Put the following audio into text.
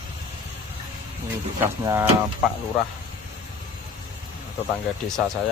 Ini bekasnya Pak Lurah, tetangga desa saya.